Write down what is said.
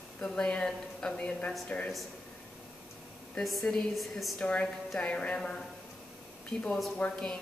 The land of the investors, the city's historic diorama, people's working.